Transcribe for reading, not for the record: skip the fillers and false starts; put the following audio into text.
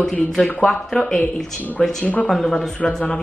Utilizzo il 4 e il 5. Il 5 quando vado sulla zona